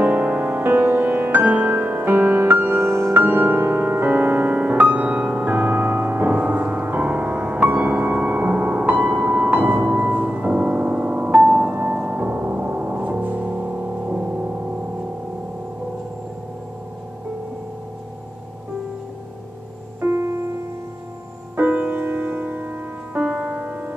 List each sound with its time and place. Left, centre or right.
0.0 s music: right
3.2 s music: right
20.0 s music: right
21.5 s music: right